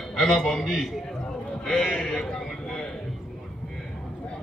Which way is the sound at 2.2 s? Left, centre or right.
Centre.